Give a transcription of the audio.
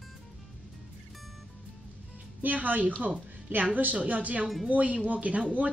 捏好以后，两个手要这样窝一窝，给它窝。